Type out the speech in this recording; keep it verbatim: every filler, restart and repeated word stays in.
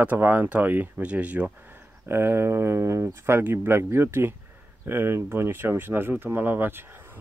Ratowałem to i będzie jeździło. Felgi Black Beauty, bo nie chciało mi się na żółto malować.